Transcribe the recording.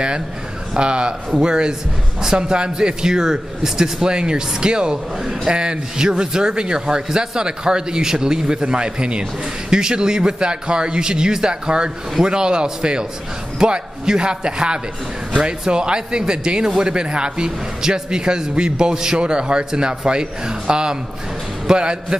Whereas sometimes if you're displaying your skill and you're reserving your heart, because that's not a card that you should lead with, in my opinion. You should lead with that card. You should use that card when all else fails. But you have to have it, right? So I think that Dana would have been happy just because we both showed our hearts in that fight. But the